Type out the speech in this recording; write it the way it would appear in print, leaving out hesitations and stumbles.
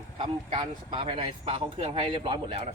ทำการสปาภายในสปาห้องเครื่องให้เรียบร้อยหมดแล้วนะ